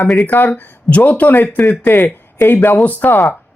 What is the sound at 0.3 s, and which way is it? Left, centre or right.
Speech, left.